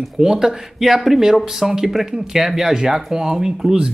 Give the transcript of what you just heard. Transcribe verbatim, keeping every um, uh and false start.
Conta e é a primeira opção aqui para quem quer viajar com all inclusive.